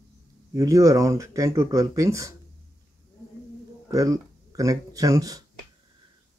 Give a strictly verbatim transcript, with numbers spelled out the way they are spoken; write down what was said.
You leave around ten to twelve pins, twelve connections.